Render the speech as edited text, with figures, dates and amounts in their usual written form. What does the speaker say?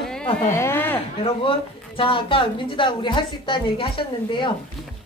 네. 여러분, 자, 아까 민주당 우리 할 수 있다는 얘기 하셨는데요.